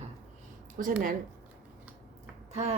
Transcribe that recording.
เพราะฉะนั้น ถ้า